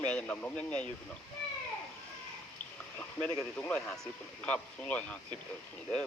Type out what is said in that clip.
แม่ยังน้ำนมยังไงอยู่พี่น้องแม่นี่ก็สิสูง150พุ่นล่ะ ครับสูง150 เออนี่เด้อ